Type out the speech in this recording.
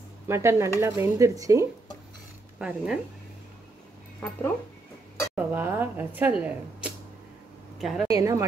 Mutton நல்லா வெந்துருச்சு பாருங்கள். அப்புறம் வா இல்லை ஏன்னா.